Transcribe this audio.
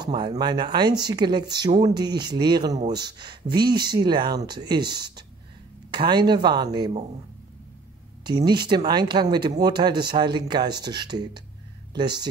Nochmal, meine einzige Lektion, die ich lehren muss, wie ich sie lernte, ist: Keine Wahrnehmung, die nicht im Einklang mit dem Urteil des Heiligen Geistes steht, lässt sich.